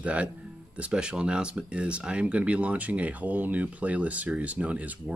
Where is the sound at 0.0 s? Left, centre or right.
Right.